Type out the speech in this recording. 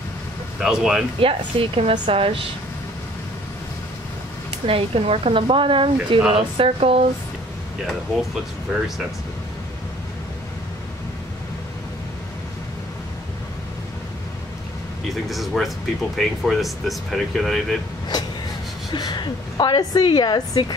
That was one. Yeah, so you can massage. Now you can work on the bottom, do little circles. Yeah, the whole foot's very sensitive. Do you think this is worth people paying for, this pedicure that I did? Honestly, yes.